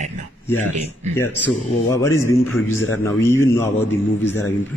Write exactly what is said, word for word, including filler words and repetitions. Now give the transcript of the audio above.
Right now. Yeah, Today. Mm. Yeah. So what is being produced right now? We even know about the movies that are being produced.